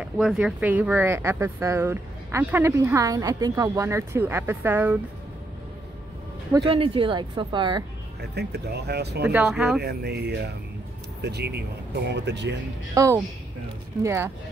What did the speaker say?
Was your favorite episode? I'm kind of behind, I think, on one or two episodes. Which one did you like so far? I think the dollhouse one The dollhouse? Was good, and the genie one, the one with the djinn. Oh, yeah.